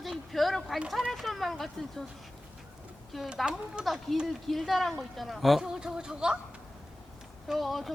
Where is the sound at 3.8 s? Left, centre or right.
Centre.